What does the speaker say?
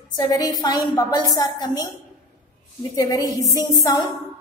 So very fine bubbles are coming with a very hissing sound.